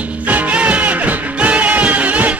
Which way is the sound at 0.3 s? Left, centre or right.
Right.